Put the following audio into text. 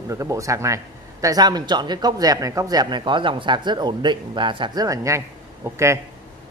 Được cái bộ sạc này. Tại sao mình chọn cái cốc dẹp này? Cốc dẹp này có dòng sạc rất ổn định và sạc rất là nhanh. Ok.